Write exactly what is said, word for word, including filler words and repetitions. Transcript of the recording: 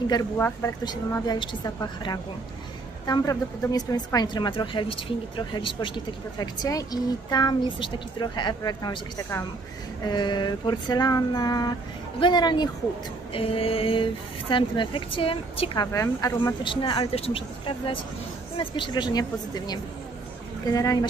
Guerbois, chyba tak to się wymawia, jeszcze zapach ragu. Tam prawdopodobnie jest pewien składnik, który ma trochę liść figi, trochę liść pożki w takim efekcie i tam jest też taki trochę efekt, tam jest jakaś taka y, porcelana, generalnie chłód. Y, w całym tym efekcie ciekawe, aromatyczne, ale też jeszcze muszę to sprawdzać. Natomiast pierwsze wrażenia pozytywnie. Generalnie.